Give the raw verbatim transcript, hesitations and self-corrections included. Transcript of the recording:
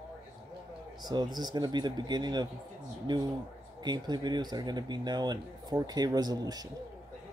So this is gonna be the beginning of new gameplay videos that are gonna be now in four K resolution.